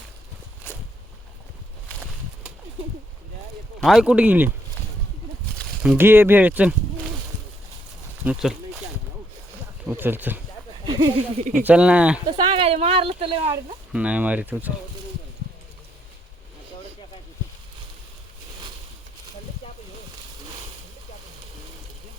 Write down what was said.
आई कुठे गेली? घे भेळ, चल उचल उचल, चल उचल ना. तर सांगायला मारलं तर लय मारत ना. नाही मारीत, उचल.